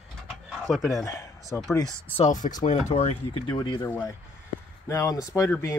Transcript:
Clip it in. So pretty self-explanatory. You could do it either way. Now on the Spiderbeam,